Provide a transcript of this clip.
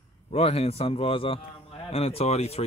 Right hand sun visor and a tidy 3.